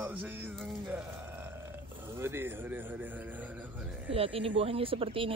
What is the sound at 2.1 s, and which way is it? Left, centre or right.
Speech, centre.